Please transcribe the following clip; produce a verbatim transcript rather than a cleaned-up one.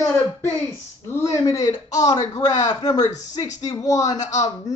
Got a base limited autograph, numbered sixty-one of